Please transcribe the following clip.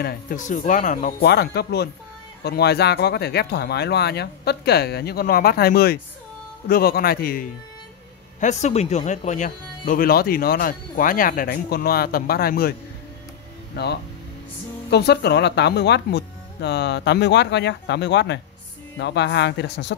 Này, thực sự các bác là nó quá đẳng cấp luôn. Còn ngoài ra các bác có thể ghép thoải mái loa nhá. Tất cả những con loa bass 20 đưa vào con này thì hết sức bình thường hết các bác nhá. Đối với nó thì nó là quá nhạt để đánh một con loa tầm bass 20. Đó. Công suất của nó là 80W, 80W các bác nhá, 80W này. Đó, và hàng thì được sản xuất.